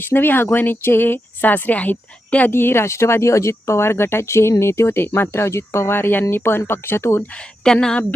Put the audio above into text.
वैष्णवी हगवणेचे सासरे आहेत. ते आधी राष्ट्रवादी अजित पवार गटाचे नेते होते. मात्र अजित पवार यांनी पण पक्षातून त्यांना.